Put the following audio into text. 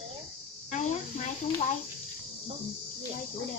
Mai á, mai xuống quay. Quay chủ đề.